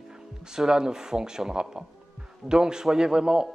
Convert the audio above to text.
Cela ne fonctionnera pas. Donc soyez vraiment